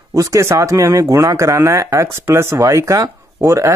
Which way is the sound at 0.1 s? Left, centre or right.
Right.